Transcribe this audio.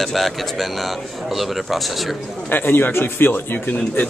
Back. It's been a little bit of a process here. And you actually feel it. You can.